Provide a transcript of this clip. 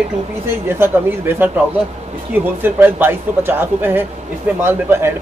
To piece है, जैसा कमीज वैसा ट्राउजर। इसकी होलसेल प्राइस 2250 रुपये है। इसमें माल मेरे पास एंड।